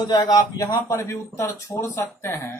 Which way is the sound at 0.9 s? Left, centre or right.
Left.